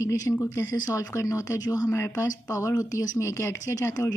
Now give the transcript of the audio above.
Integration को कैसे solve करना होता है, जो हमारे पास पावर होती है उसमें एक ऐड किया जाता है और।